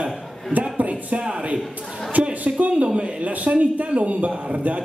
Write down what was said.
Da apprezzare. Cioè, secondo me, la sanità lombarda.